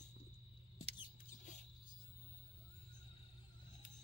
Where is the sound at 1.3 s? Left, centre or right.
Left.